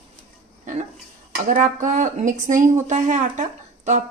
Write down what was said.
है ना। अगर आपका मिक्स नहीं होता है आटा तो आप